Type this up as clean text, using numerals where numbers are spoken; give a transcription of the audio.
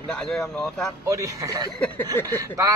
Lại cho em nó phát. Ô đi.